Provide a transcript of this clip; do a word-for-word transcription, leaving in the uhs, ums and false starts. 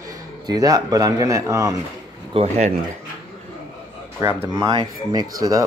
do that. But I'm gonna um, go ahead and grab the knife, mix it up.